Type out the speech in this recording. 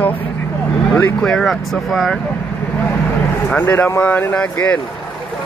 Liquid rock so far. And then the morning again.